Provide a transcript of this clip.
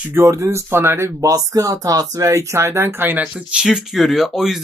Şu gördüğünüz panelde bir baskı hatası veya hikayeden kaynaklı çift görüyor. O yüzden